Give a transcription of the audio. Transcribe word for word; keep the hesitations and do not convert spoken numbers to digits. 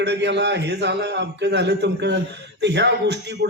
गेला, हे झालं, अमकं झालं, तमकं झालं. तर ह्या गोष्टी कुठं.